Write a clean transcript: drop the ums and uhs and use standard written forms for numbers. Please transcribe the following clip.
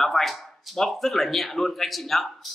Vành bóp rất là nhẹ luôn các anh chị nhá.